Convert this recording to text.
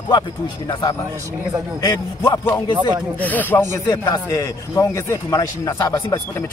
Tuwape tu 27. Tuwaongezee tu, tuwaongezee plus, tuwaongezee tu mara 27. Simba Sport.